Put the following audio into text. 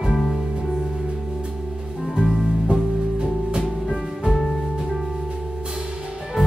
(no speech)